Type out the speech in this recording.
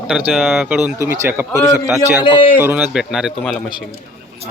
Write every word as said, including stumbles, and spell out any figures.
डॉक्टरच्याकडून तुम्ही चेकअप करू शकता. चेकअप करूनच भेटणार आहे तुम्हाला म्हशी.